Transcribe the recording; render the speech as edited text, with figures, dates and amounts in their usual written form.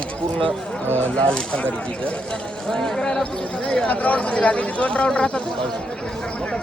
पूर्ण लाल कंधारी तिथं. दोन राऊंड राहतात.